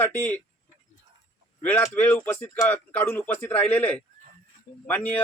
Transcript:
साठी वेळात वेळ उपस्थित काढून उपस्थित राहिलेले माननीय.